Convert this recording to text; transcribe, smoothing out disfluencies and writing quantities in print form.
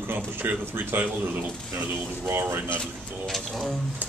Accomplished here, the three titles, or is it a little raw right now just because of the loss?